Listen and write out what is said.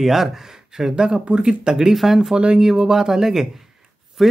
यार श्रद्धा कपूर की तगड़ी फैन फॉलोइंग है वो बात अलग है।